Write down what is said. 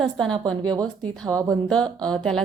असताना पण व्यवस्थित हवा बंद त्याला.